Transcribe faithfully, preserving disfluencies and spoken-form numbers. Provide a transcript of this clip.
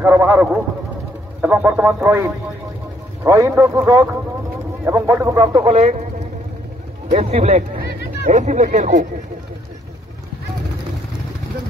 ବାହାରକୁ ଏବଂ ବର୍ତ୍ତମାନ ଥ୍ରୋଇନ୍ ଥ୍ରୋଇନ୍ର ସୁଯୋଗ ଏବଂ ବଲଟିକୁ ପ୍ରାପ୍ତ କଲେ AC black AC black ଟେଲକୁ।